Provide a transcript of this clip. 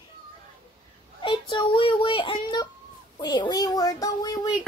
It's a wee wee and the wee wee where the wee wee.